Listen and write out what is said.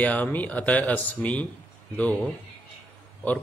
अतः अस्मि दो और।